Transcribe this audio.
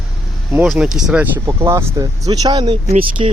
Можна якісь речі покласти. Звичайний міський.